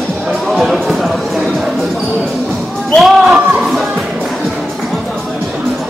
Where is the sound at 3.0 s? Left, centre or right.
Centre.